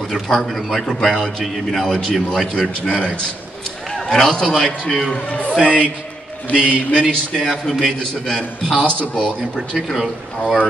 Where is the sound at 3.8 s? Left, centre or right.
Centre.